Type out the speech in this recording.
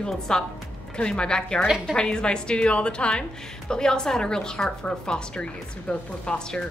People would stop coming to my backyard and trying to use my studio all the time. But we also had a real heart for foster youth. We both were foster.